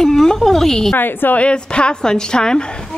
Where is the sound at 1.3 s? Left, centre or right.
Left.